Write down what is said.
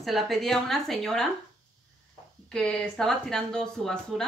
Se la pedí a una señora que estaba tirando su basura.